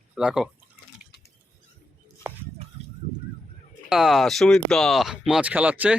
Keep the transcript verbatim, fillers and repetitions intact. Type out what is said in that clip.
রাখো। সুমিত দা মাছ খেলাচ্ছে।